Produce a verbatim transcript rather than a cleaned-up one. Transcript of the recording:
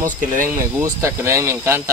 Que le den me gusta, que le den me encanta.